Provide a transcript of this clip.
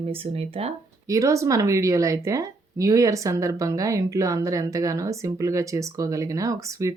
మీ సునీత. ఈరోజు మన వీడియోలో అయితే న్యూ ఇయర్ సందర్భంగా ఇంట్లో అందరూ ఎంతగానో సింపుల్గా చేసుకోగలిగిన ఒక స్వీట్.